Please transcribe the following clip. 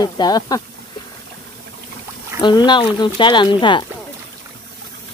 Tớ. Ừ, nó cũng sai làm thật.